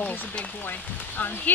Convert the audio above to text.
He's a big boy. He